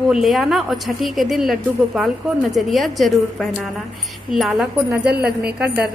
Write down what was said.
वो ले आना और छठी के दिन लड्डू गोपाल को नजरिया जरूर पहनाना। लाला को नजर लगने का डर।